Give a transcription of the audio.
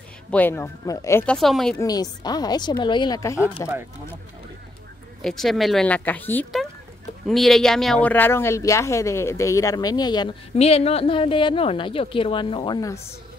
Bueno, estas son mis... Ah, échemelo ahí en la cajita. Ah, vaya, cómo no, ahorita. Échemelo en la cajita. Mire, ya me ahorraron el viaje de ir a Armenia. Ya no. Mire, no, no es de anonas. Yo quiero anonas.